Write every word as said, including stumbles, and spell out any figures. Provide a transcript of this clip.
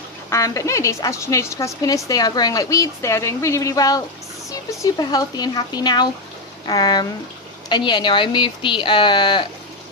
Um, but no, these Astronotus crassipinnis, they are growing like weeds. They are doing really, really well. Super, super healthy and happy now. Um, and yeah, no, I moved the uh,